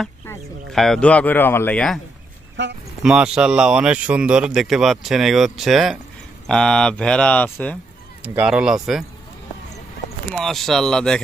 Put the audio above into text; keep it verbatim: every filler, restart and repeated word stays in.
খায়, দোয়া করো আমার লাগে। হ্যাঁ, মাশাল্লাহ, অনেক সুন্দর দেখতে পাচ্ছেন। এগুলো হচ্ছে আহ, ভেড়া আছে, গারল আছে, মাশাল্লাহ দেখেন।